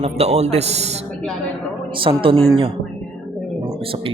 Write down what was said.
One of the oldest Santo Niño, no, sa.